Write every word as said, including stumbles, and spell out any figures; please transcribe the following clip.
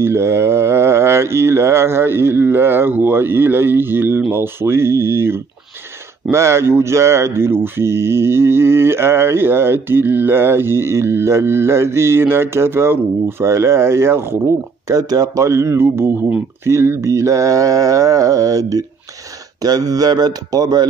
لا إله إلا هو إليه المصير. ما يجادل في آيات الله إلا الذين كفروا فلا يغررك تقلبهم في البلاد. كذبت قبل.